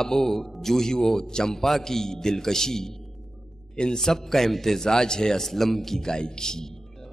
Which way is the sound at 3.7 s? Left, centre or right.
Centre.